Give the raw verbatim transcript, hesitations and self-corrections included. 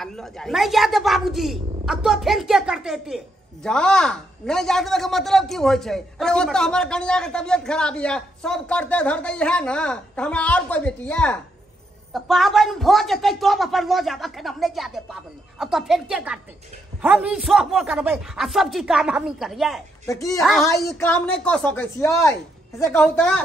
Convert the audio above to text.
नहीं जा दे बाबूजी, अब तो फेर के करते एते? जा नहीं जा देबै के मतलब की होइ छै? अरे ओ तऽ हमर कनिया के तबियत खराब यऽ, सब करते धरते इएह ने, तऽ हमरा और कोई बेटी यऽ? तऽ पाबनि भऽ जेतै तब अपन लऽ जायब, अखन हम नहि जा देब पाबनि। अब तऽ फेर के करतै? हम ई सहबो करबै आ सब चीज काम हमही करियै। तऽ की अहाँ ई काम नहि कऽ सकै छियै से कहू तऽ?